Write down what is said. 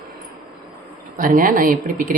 பாருங்கள், நான் எப்படி பிக்கிறேன்.